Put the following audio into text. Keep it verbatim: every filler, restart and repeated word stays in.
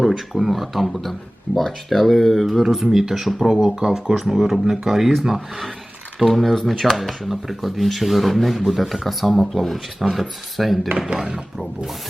Ну, а там будемо бачити. Але ви розумієте, що проволока в кожного виробника різна, то не означає, що, наприклад, інший виробник буде така сама плавучість. Треба це все індивідуально пробувати.